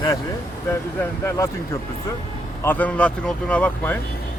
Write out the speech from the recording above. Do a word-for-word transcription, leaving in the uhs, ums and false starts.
Nehri ve üzerinde Latin Köprüsü. Adının Latin olduğuna bakmayın.